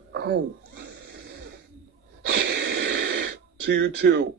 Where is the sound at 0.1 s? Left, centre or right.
Right.